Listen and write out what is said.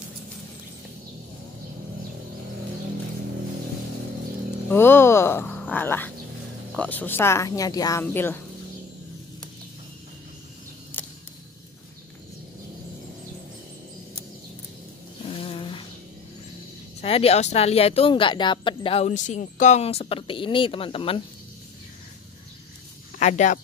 Oh, alah, kok susahnya diambil. Saya di Australia itu nggak dapet daun singkong seperti ini, teman-teman. Ada.